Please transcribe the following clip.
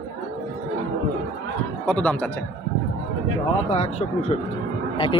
কত দাম চাচ্ছেন? 165। এক।